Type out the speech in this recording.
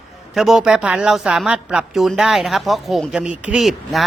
เทอร์โบแปรผันเราสามารถปรับจูนได้นะครับ เพราะโข่งจะมีครีบนะฮะ